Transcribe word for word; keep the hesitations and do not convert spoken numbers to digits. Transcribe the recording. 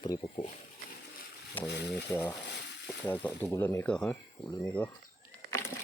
Spray pokok. Oh, yang ni saya, saya agak tu gula merah, ha? Gula merah.